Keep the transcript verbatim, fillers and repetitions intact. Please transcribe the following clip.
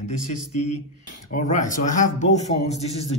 And this is the, all right, so I have both phones. This is the